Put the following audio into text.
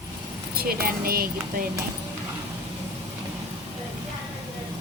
చూడండి, ఎగిపోయినాయి.